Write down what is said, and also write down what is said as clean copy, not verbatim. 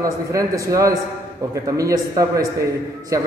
Las diferentes ciudades, porque también ya se está, se.